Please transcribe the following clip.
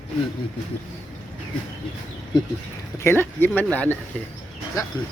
โอเคนะ ยิ้มหวานๆนะโอเคแล้ว